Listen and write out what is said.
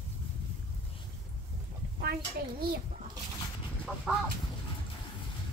Why are you staying here for? Pop, pop.